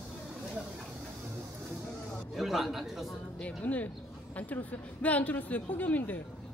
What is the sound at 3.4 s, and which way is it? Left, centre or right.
A woman's voice, centre.